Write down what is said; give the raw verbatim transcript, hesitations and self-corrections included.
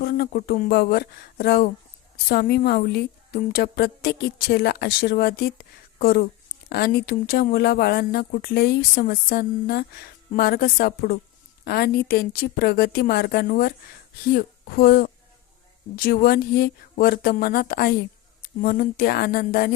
पूर्ण कुटुंबावर राहो. स्वामी माऊली तुमच्या प्रत्येक इच्छेला आशीर्वादित करो आणि तुमच्या मुलाबाळांना कुठल्याही समस्यांना मार्ग सापडो आणि त्यांची प्रगती मार्गांवर ही हो. जीवन हे वर्तमानात आहे, म्हणून ते आनंदाने.